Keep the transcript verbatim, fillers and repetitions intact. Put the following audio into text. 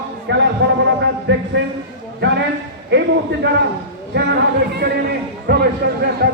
খেলার ফলাফল আপনারা দেখছেন, জানেন। এই মুহূর্তে যারা সেনারহাট স্টেডিয়ামে প্রবেশ করেছেন।